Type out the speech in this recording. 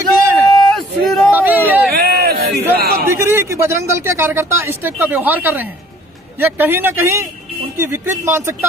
तभी ये दिख रही है कि बजरंग दल के कार्यकर्ता इस टाइप का व्यवहार कर रहे हैं। ये कहीं ना कहीं उनकी विकृत मानसिकता।